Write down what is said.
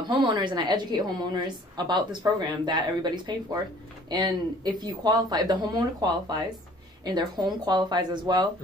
Homeowners, and I educate homeowners about this program that everybody's paying for. And if you qualify, if the homeowner qualifies and their home qualifies as well,